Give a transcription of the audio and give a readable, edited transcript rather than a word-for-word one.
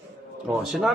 Oh, sinabi.